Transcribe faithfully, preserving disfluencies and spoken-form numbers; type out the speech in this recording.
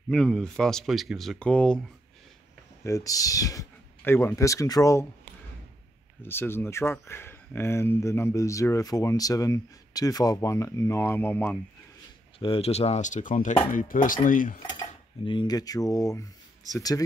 Minimum of fuss, please give us a call. It's A one Pest Control, as it says in the truck, and the number is zero four one seven, two five one, nine one one. So just ask to contact me personally and you can get your certificate.